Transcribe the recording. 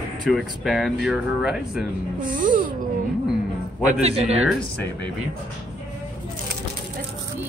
To expand your horizons. Ooh. What does yours say, baby? Let's see.